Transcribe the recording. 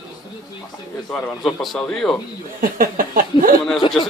Io ho detto, guarda, quando sono passato io non è successo.